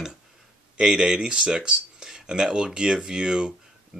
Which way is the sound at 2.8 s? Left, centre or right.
Centre.